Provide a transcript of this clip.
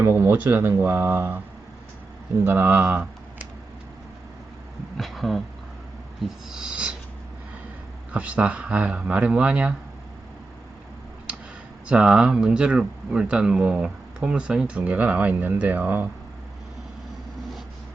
먹으면 어쩌자는 거야, 인간아. 이씨. 갑시다. 아유, 말해 뭐하냐. 자, 문제를 일단 뭐 포물선이 두 개가 나와 있는데요.